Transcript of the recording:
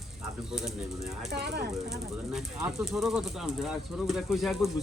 আপনি বোঝেন নাই মনে হয়, আর ছোট করে বোঝেন নাই। আর তো ছোট কথা টানছে, আর ছোট করে কইছে একবার।